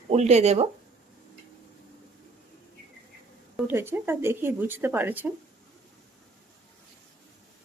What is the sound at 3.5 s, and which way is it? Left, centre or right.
Speech, centre.